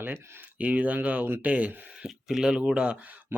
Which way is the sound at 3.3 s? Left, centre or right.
Right.